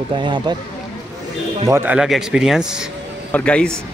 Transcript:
होता है यहाँ पर, बहुत अलग एक्सपीरियंस। और गाइस।